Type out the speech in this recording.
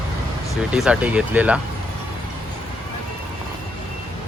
स्वीटीसाठी घेतलेला.